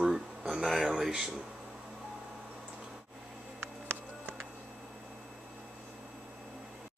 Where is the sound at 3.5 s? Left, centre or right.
Right.